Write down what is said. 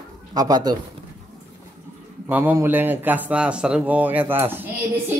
Apa tuh? Mama mulai ngegas tas, seru pokoknya tas. Di sini.